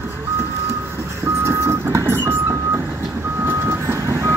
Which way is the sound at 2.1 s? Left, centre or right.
Right.